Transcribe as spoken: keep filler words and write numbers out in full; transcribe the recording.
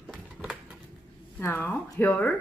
Now here.